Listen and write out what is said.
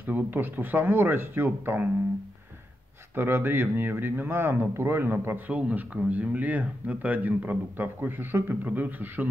Вот то, что само растет там в стародревние времена, натурально под солнышком в земле, это один продукт. А в кофешопе продают совершенно